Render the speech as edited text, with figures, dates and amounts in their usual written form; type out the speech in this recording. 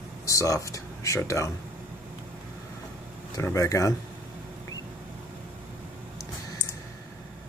Soft shutdown. Turn it back on.